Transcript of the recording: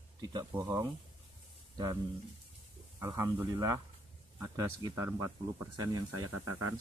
Tidak bohong, dan alhamdulillah ada sekitar 40% yang saya katakan.